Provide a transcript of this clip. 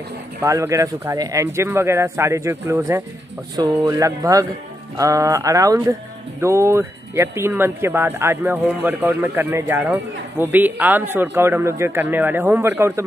बाल वगैरह सुखा रहे हैं एंड जिम वगैरह सारे जो क्लोज हैं। सो लगभग अराउंड 2 या 3 मंथ के बाद आज मैं होम वर्कआउट में करने जा रहा हूँ, वो भी आर्म्स वर्कआउट हम लोग जो करने वाले हैं। होम वर्कआउट तो।